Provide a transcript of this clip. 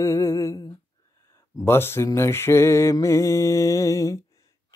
बस नशे में।